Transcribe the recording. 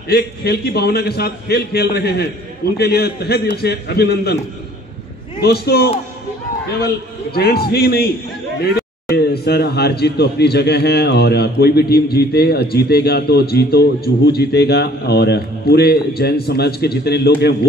एक खेल की भावना के साथ खेल खेल रहे हैं, उनके लिए तहे दिल से अभिनंदन। दोस्तों, केवल जेंट्स ही नहीं, लेडीज। सर, हार जीत तो अपनी जगह है और कोई भी टीम जीतेगा तो जीतो, जुहू जीतेगा और पूरे जैन समाज के जितने लोग हैं वो।